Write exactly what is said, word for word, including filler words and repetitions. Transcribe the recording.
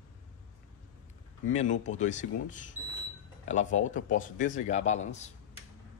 Menu por dois segundos. Ela volta, eu posso desligar a balança.